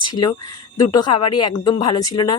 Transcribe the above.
ছিল। দুটো খাবারই একদম ভালো ছিল না।